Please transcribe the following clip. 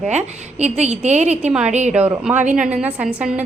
ಇದು ಇದೇ ರೀತಿ ಮಾಡಿ ಇಡೋರು. ಮಾವಿನ ಹಣ್ಣನ್ನು ಸಣ್ಣ ಸಣ್ಣ.